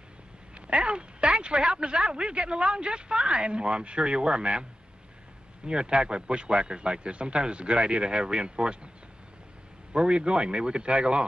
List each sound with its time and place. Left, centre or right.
0.6 s speech: right
5.7 s a man's voice: right
9.9 s a man's voice: right